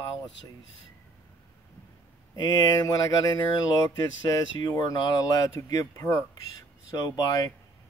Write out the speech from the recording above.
Policies. And when I got in there and looked, it says you are not allowed to give perks. So by